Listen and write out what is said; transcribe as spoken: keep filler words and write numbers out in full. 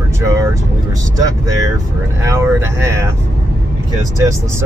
Charge, and we were stuck there for an hour and a half because Tesla.